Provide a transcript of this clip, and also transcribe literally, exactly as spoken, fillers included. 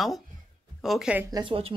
Okay, let's watch more.